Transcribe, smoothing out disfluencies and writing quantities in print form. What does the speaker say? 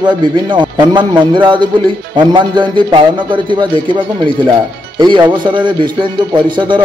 ବିଭିନ୍ନ ହନୁମାନ ମନ୍ଦିର ଆଦି ବୁଲି ହନୁମାନ ଜୟନ୍ତୀ ପାଳନ କରିଥିବା ଦେଖିବାକୁ ମିଳିଥିଲା। ଏହି ଅବସରରେ ବିଶ୍ୱ ହିନ୍ଦୁ ପରିଷଦର।